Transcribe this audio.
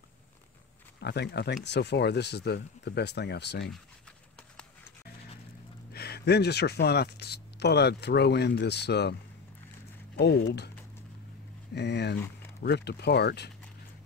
I think so far this is the best thing I've seen. Then just for fun, I thought I'd throw in this old and ripped apart.